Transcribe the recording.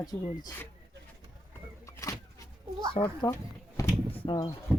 করছি। সর তো। হ্যাঁ।